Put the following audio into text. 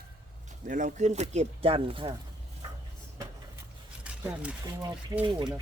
เดี๋ยวเราขึ้นไปเก็บจันค่ะ จันตัวผู้นะ